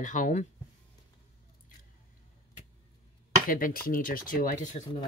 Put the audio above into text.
Home. Could have been teenagers too. I just heard something about